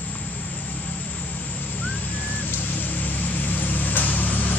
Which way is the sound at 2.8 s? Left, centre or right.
Left.